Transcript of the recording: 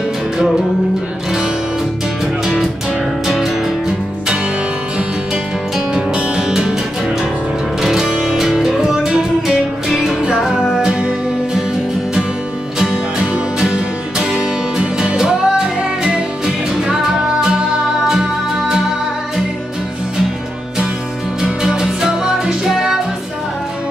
Go. Wouldn't it be nice? Wouldn't it be nice? Someone to share the